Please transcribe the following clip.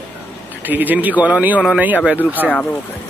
ठीक है, जिनकी कॉलोनी उन्होंने ही अवैध रूप से यहाँ पे वो।